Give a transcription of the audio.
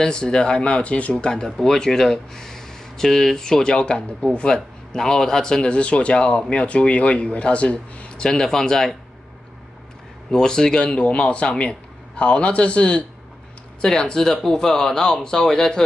真实的还蛮有金属感的，不会觉得就是塑胶感的部分。然后它真的是塑胶哦，没有注意会以为它是真的放在螺丝跟螺帽上面。好，那这是这两只的部分哦。那我们稍微再特。